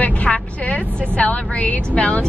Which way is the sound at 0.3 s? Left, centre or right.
Left.